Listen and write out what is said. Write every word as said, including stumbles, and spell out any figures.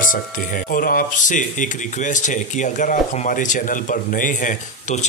सकते हैं। और आपसे एक रिक्वेस्ट है कि अगर आप हमारे चैनल पर नए हैं तो।